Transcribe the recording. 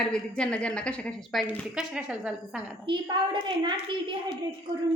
आयुर्वेदिक ज्यांना ज्यांना कशा कशाच पाहिजे ते कशा कशाला चालतं सांगा आता. ही पावडर आहे ना, ती डिहायड्रेट करून.